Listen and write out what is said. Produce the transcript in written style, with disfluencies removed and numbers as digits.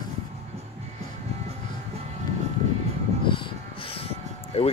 Here we